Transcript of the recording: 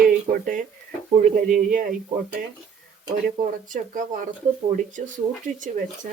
ആയിക്കോട്ടെ, പുഴുങ്ങലരി ആയിക്കോട്ടെ, ഒരു കുറച്ചൊക്കെ വറുത്ത് പൊടിച്ച് സൂക്ഷിച്ച് വെച്ചാൽ.